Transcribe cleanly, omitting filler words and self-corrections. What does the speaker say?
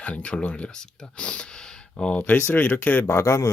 결론을 내렸습니다. 베이스를 이렇게 마감을